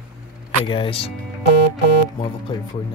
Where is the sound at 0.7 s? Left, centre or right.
Left.